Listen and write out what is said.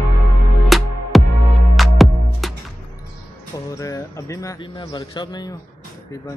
और अभी मैं वर्कशॉप में ही हूँ। तकरीबन।